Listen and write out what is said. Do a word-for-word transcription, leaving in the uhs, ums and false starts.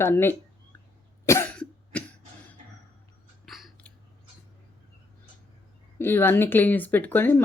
అన్నీ ఇవన్నీ క్లీన్ చేసి పెట్టుకొని.